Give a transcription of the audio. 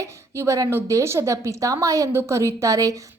ಇವರನ್ನು ದೇಶದ ಪಿತಾಮಹ ಎಂದು ಕರೆಯುತ್ತಾರೆ.